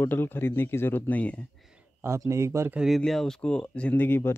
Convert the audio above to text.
बोतल ख़रीदने की ज़रूरत नहीं है। आपने एक बार ख़रीद लिया, उसको ज़िंदगी भर।